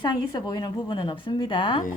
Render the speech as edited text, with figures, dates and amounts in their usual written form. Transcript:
이상이 있어 보이는 부분은 없습니다. 예.